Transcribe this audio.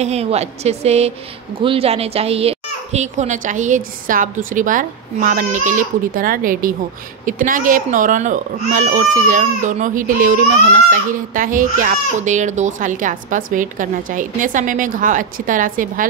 हैं वो अच्छे से घुल जाने चाहिए, ठीक होना चाहिए, जिससे आप दूसरी बार माँ बनने के लिए पूरी तरह रेडी हो। इतना गैप नॉर्मल और सिजेरियन दोनों ही डिलीवरी में होना सही रहता है कि आपको 1.5-2 साल के आसपास वेट करना चाहिए। इतने समय में घाव अच्छी तरह से भर।